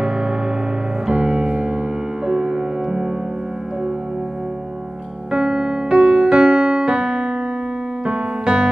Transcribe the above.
(no speech)